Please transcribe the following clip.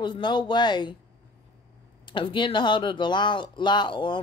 Was no way of getting a hold of the law.